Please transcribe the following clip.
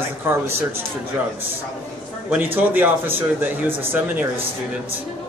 As the car was searched for drugs. When he told the officer that he was a seminary student,